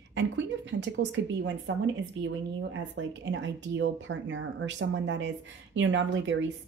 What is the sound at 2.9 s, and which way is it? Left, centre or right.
A woman's voice, right.